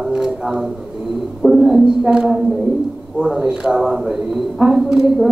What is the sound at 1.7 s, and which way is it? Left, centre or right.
A woman's voice, centre.